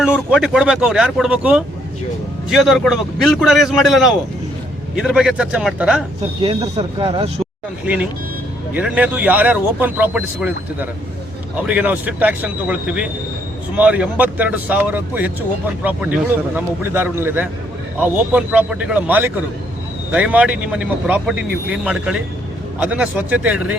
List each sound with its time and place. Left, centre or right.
0.3 s speech: centre
6.4 s speech: right
7.9 s speech: centre